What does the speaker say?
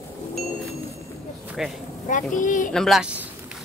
Oke. Berarti 16.